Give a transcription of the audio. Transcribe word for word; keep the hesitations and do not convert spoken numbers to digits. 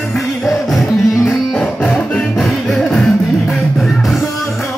Mendile, mendile, mendile, mendile.